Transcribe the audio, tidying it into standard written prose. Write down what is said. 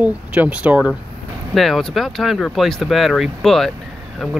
Jump starter. Now it's about time to replace the battery, but I'm going